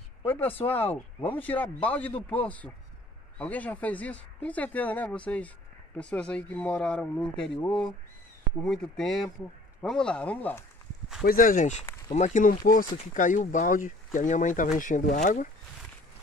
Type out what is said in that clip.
Oi pessoal, vamos tirar balde do poço. Alguém já fez isso? Tem certeza, né? Vocês, pessoas aí que moraram no interior por muito tempo. Vamos lá, vamos lá. Pois é, gente, vamos aqui num poço que caiu o balde, que a minha mãe estava enchendo água.